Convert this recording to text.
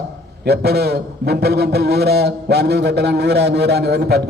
ఎప్పుడు గుంపులు గుంపులు నూరా వాని మీద కొట్టడానికి నూరా నూరా అని ఎవరిని పట్టుకు.